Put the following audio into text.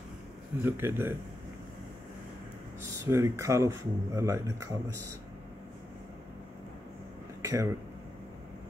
Look at that. It's very colorful. I like the colors. The carrot.